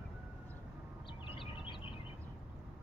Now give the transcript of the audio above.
(no speech)